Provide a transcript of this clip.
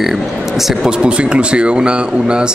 Se pospuso inclusive una